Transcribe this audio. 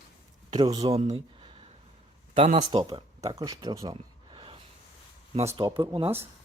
Трьохзонний. Та на стопи, також трьохзонний. На стопи у нас.